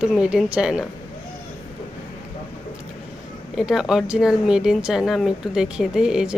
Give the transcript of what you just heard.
Made in China, এটা original made in China. আমি একটু দেখিয়ে দিই, এই যে।